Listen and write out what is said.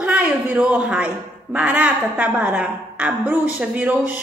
Raio virou Ohai, barata tabará, a bruxa virou.